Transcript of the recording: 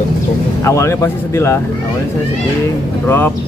Awalnya pasti sedih lah, awalnya saya sedih, drop.